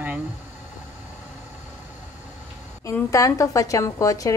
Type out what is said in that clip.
Intanto facciamo cuocere.